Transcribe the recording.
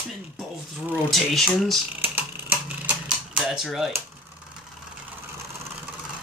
In both rotations. That's right.